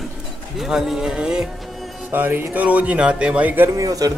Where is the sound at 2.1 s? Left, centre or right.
Right.